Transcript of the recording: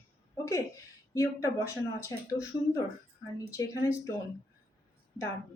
ওকে, ইয়োকটা বসানো আছে এত সুন্দর, আর নিচে এখানে স্টোন, দারুণ।